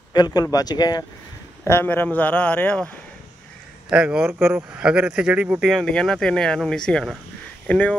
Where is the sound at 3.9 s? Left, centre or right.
Centre.